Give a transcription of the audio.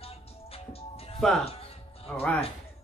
5. All right.